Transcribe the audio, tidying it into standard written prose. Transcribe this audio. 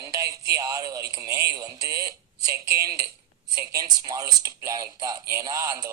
2006 வரைக்குமே இது வந்து second smallest planet தான். ஏன்னா அந்த